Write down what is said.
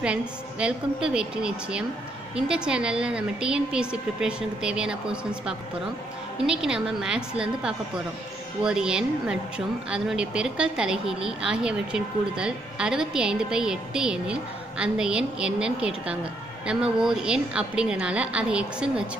Friends, welcome to Vetri Nichayam. இந்த சேனலில் நம்ம டிஎன்பிஎஸ்சி ப்ரிப்ரேஷனுக்கு தேவையான போர்ஷன்ஸ் பார்க்க போகிறோம். இன்றைக்கி நம்ம மேக்ஸ்லேருந்து பார்க்க போகிறோம். ஒரு எண் மற்றும் அதனுடைய பெருக்கல் தலைகீழி ஆகியவற்றின் கூடுதல் 65/8 எனில் அந்த எண் என்னன்னு கேட்டிருக்காங்க. நம்ம ஓர் எண் அப்படிங்கிறனால அதை எக்ஸ்ன்னு வச்சு.